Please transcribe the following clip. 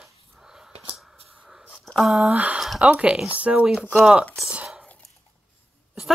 Okay, so we've got